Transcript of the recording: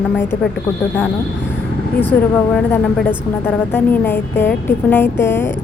అయితే పెట్టుకుంటున్నాను. ఈ సూర్యభగవానుడి దండం పెట్టేసుకున్న తర్వాత నేనైతే టిఫిన్ అయితే.